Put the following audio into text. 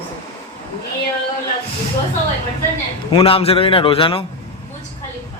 એ ઓલા ઢોસો હોય પણ છે ને. શું નામ છે રવિના ઢોસાનું? Burj Khalifa.